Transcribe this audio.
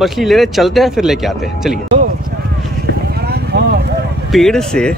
मछली लेने चलते हैं, फिर लेके आते हैं। चलिए। पेड़ से।